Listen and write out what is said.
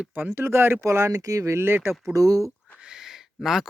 పంతులు గారి పొలానికి వెళ్ళేటప్పుడు నాకు.